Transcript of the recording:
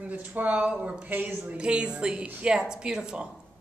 From the toile or paisley. Paisley. Yeah, it's beautiful.